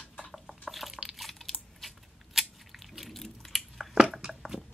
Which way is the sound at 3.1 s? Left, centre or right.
Centre.